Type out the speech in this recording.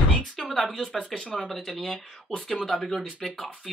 leaks के मुताबिक जो स्पेसिफिकेशन हमें पता चली है उसके मुताबिक जो डिस्प्ले काफी